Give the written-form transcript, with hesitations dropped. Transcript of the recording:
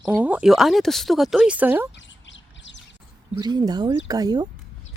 요 안에도 수도가 또 있어요? 물이 나올까요?